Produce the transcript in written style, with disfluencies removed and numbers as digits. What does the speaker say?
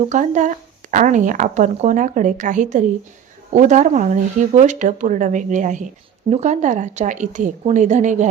दुकानदार आणि आपण कोणाकडे काहीतरी उधार मागणे ही गोष्ट पूर्ण वेगळी आहे. दुकानदाराच्या इथे कुणी धने घ्यायला.